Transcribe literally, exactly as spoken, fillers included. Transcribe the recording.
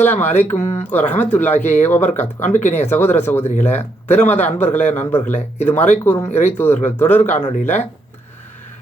அஸ்ஸலாமு அலைக்கும் வரஹமத்துல்லாஹி வபரகாத்து. அன்பிக்கினிய சகோதர சகோதரிகளே, பெருமத அன்பர்களே, நண்பர்களே, இது மறைக்கூறும் இறை தூதர்கள் தொடர் காணொலியில்.